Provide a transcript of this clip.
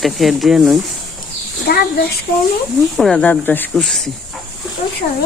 খেয়ে দিয়ে নই। দাঁত ব্রাশ করে। ওরা দাঁত ব্রাশ করছি।